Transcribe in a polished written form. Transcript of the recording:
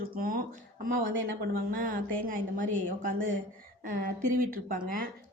இருப்போம். அம்மா வந்து என்ன பண்ணுவாங்கன்னா, தேங்காய் இந்த மாதிரி உட்காந்து திருவிட்டுருப்பாங்க.